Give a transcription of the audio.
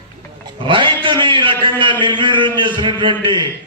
రైతుని ఈ రకంగా నిర్వీర్యం చేసినటువంటి.